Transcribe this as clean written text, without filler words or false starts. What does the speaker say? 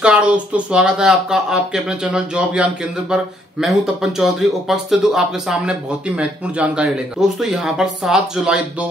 नमस्कार दोस्तों, स्वागत है आपका आपके अपने चैनल जॉब ज्ञान केंद्र पर। मैं हूं तपन चौधरी, उपस्थित हूं आपके सामने बहुत ही महत्वपूर्ण जानकारी लेकर। दोस्तों यहां पर 7 जुलाई